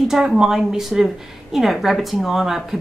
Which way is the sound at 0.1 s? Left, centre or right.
Centre.